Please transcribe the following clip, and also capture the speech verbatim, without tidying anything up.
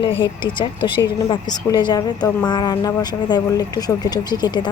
Head teacher, তো সেই জন্য বাপি স্কুলে যাবে, তো মা রান্না বসাবে, তাই বললো একটু সবজি টবজি কেটে দাও।